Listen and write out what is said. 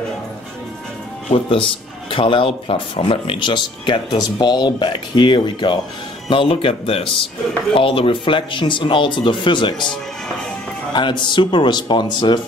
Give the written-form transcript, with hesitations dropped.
With this Kallel platform. Let me just get this ball back. Here we go. Now look at this. All the reflections and also the physics. And it's super responsive.